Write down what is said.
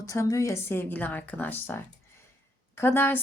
Unutamıyor ya sevgili arkadaşlar. Kader.